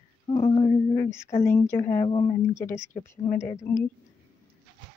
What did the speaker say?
और इसका लिंक जो है वो मैं नीचे डिस्क्रिप्शन में दे दूँगी।